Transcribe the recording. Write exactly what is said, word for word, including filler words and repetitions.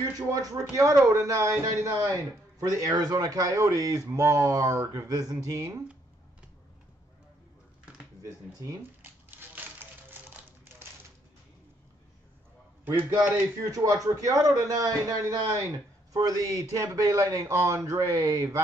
Future Watch Rookie Auto to nine ninety-nine for the Arizona Coyotes, Mark Visentin. Visentin. We've got a Future Watch Rookie Auto to nine ninety-nine for the Tampa Bay Lightning, Andre